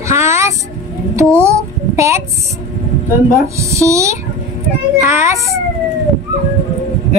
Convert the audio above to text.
Has two pets. Saan ba? She has.